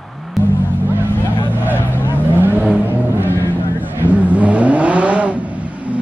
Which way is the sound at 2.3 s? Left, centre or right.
Right.